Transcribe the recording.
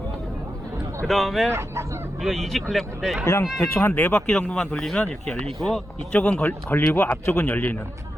그 다음에 이거 easy clamp인데 그냥 대충 한 4바퀴 정도만 돌리면 이렇게 열리고 이쪽은 걸리고 앞쪽은 열리는.